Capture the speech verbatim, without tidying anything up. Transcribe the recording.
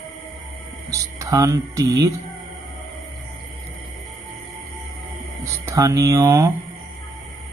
স্থানটির স্থানীয়।